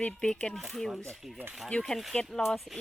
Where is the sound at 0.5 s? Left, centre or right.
Centre.